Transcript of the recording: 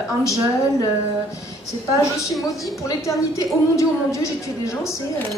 Angel, c'est pas je suis maudit pour l'éternité, oh mon Dieu, j'ai tué des gens, c'est.